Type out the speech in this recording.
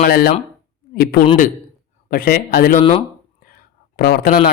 ങ്ങളെല്ലാം ഇപ്പോൾ ഉണ്ട്. പക്ഷേ അതിലൊന്നും പ്രവർത്തനം.